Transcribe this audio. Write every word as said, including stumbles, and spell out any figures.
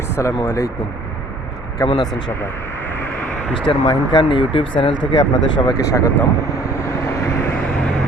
আসসালামু আলাইকুম, কেমন আছেন সবাই? Mister Mahin Khan YouTube channel থেকে আপনাদের সবাইকে স্বাগতম।